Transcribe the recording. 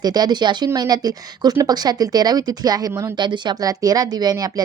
त्या दिवशी अश्विन महिन्यातील कृष्ण पक्षातील 13वी तिथी आहे, म्हणून त्या दिवशी आपल्याला 13 दिव्याने आपल्या.